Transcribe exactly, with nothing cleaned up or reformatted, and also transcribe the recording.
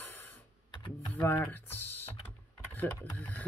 Hoofdwaarts gegaan.